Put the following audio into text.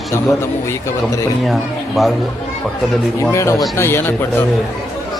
Sugar ಕಂಪನಿಯ ಭಾಗ ಪಕ್ಕದಲ್ಲಿರುವಂತಹ ಶ್ರೀ ಕ್ಷೇತ್ರವೇ.